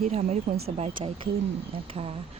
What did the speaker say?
ที่ทำให้ทุกคนสบายใจขึ้นนะคะ